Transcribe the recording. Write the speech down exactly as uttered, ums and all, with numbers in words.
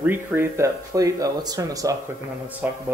Recreate that plate. Uh, let's turn this off quick and then let's talk about